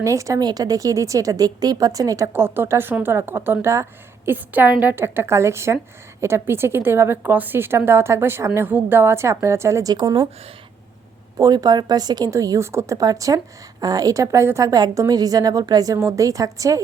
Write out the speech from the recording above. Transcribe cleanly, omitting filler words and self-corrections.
Next আমি এটা দেখিয়ে দিচ্ছি। এটা দেখতেই পাচ্ছেন এটা কতটা সুন্দর আর কতটা স্ট্যান্ডার্ড একটা কালেকশন। এটা পিছে কিন্তু এভাবে ক্রস সিস্টেম দেওয়া থাকবে, সামনে হুক দেওয়া আছে। আপনারা চাইলে যে কোনো পরিপারপাসে কিন্তু ইউজ করতে পারছেন। এটা প্রাইসে থাকবে একদমই রিজনেবল প্রাইসের মধ্যেই থাকছে।